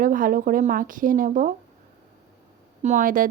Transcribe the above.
ভালো করে মাখিয়ে নেব। ময়দা।